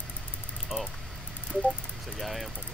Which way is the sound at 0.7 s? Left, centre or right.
Centre.